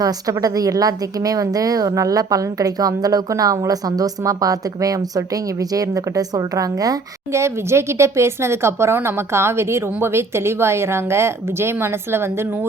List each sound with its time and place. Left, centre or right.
0.0 s a woman's voice: right
7.3 s speech: right